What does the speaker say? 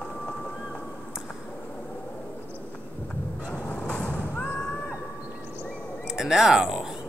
And now,